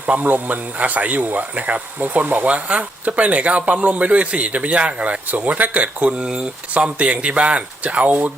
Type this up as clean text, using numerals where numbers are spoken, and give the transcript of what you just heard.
ปั๊มลมมันอาศัยอยู่อะนะครับบางคนบอกว่าอ้าวจะไปไหนก็เอาปั๊มลมไปด้วยสิจะไปยากอะไร สมมติถ้าเกิดคุณซ่อมเตียงที่บ้าน จะเอา